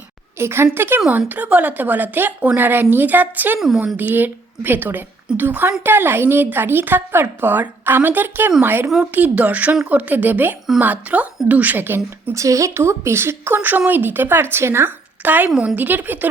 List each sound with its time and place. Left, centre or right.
0.3 s a woman's voice: right
1.3 s a woman's voice: right
9.1 s a woman's voice: right
11.8 s a woman's voice: right
12.3 s a woman's voice: right
13.6 s a woman's voice: right
14.8 s a sound: right
15.6 s a woman's voice: right